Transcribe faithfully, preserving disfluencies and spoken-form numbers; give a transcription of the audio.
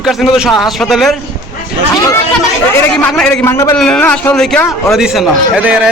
কাটছেন কত হাসপাতালের? এটা কি মাগনা? এটা কি মাগনা পাইলেন না হাসপাতাল থেকে? ওরা দিচ্ছে না। এটা।